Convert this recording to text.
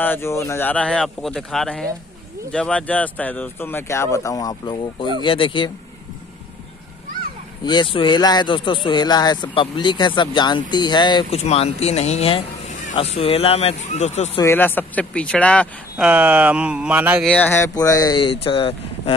जो नज़ारा है आप लोगों को दिखा रहे हैं, ज़बरदस्त है दोस्तों, मैं क्या बताऊं आप लोगों को। ये देखिए, ये सुहेला है दोस्तों, सुहेला है, सब पब्लिक है, सब जानती है, कुछ मानती नहीं है। और सुहेला में दोस्तों, सुहेला सबसे पिछड़ा माना गया है पूरा।